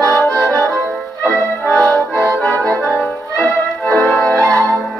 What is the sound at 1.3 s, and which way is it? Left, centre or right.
Accordion, centre.